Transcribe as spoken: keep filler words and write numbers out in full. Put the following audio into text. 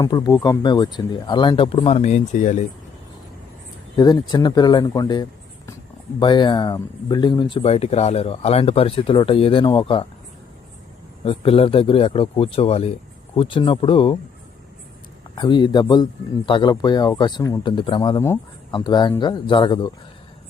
Example భూకంపమే వచ్చింది. అలాంటప్పుడు మనం ఏం చేయాలి? ఏదైనా చిన్న పిల్లలు అనుకోండి, బయ బిల్డింగ్ నుంచి బయటికి రాలేరు. అలాంటి పరిస్థితుల్లో ఏదైనా ఒక పిల్లర్ దగ్గర ఎక్కడో కూర్చోవాలి. కూర్చున్నప్పుడు అవి దెబ్బలు తగలపోయే అవకాశం ఉంటుంది. ప్రమాదము అంత వేగంగా జరగదు.